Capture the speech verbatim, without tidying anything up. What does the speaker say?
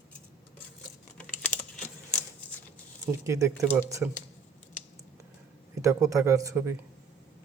কি দেখতে পাচ্ছেন? এটা কোথাকার ছবি?